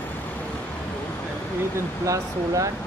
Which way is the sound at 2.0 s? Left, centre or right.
Right.